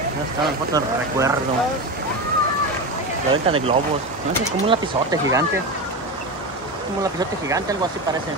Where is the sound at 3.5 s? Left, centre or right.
Centre.